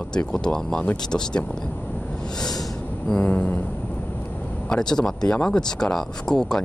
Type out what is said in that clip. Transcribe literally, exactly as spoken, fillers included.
うということはまあ抜きとしてもね。うーん、あれちょっと待って、山口から福岡。